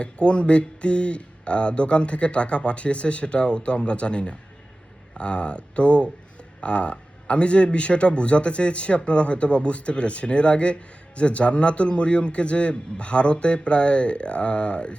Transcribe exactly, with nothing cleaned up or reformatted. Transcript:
কোন ব্যক্তি দোকান থেকে টাকা পাঠিয়েছে সেটাও তো আমরা জানি না। তো আমি যে বিষয়টা বোঝাতে চেয়েছি আপনারা হয়তো বা বুঝতে পেরেছেন। এর আগে যে জান্নাতুল মরিয়মকে যে ভারতে প্রায়।